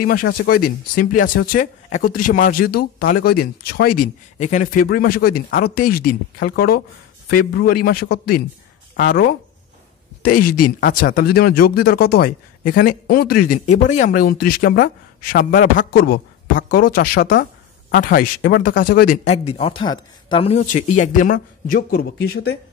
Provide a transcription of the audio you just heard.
মাসে আছে কয়দিন? সিম্পলি আছে হচ্ছে 31শে মার্চ যেহেতু, তাহলে কয়দিন? 6 দিন। এখানে ফেব্রুয়ারি মাসে কয়দিন? আরও 23 দিন। খেয়াল করো, ফেব্রুয়ারি মাসে কতদিন? আরও 23 দিন। আচ্ছা, তাহলে যদি আমরা যোগ দিই তাহলে কত হয়? এখানে 29 দিন। এবারেই আমরা 29কে আমরা 7 দ্বারা ভাগ করব। ভাগ করো, 4 7 28। এবার তো কাছে কয়দিন? একদিন। অর্থাৎ তার মানে হচ্ছে এই একদিন আমরা যোগ করবো কিসের সাথে?